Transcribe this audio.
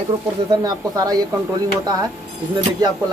Micro processor में आपको सारा ये कंट्रोलिंग होता है। इसमें देखिए आपको।